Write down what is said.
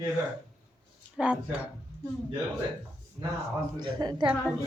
রাত। দেখো।